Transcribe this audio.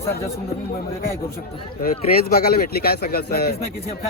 सर्जा सुंदर मुंबईमध्ये काय करू शकतो. क्रेज बघायला भेटली, काय सांगाल सर? नक्कीच नक्कीच. हे.